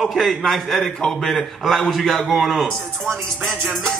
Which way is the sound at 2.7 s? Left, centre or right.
Centre.